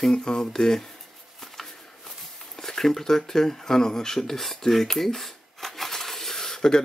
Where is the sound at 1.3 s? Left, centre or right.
Centre.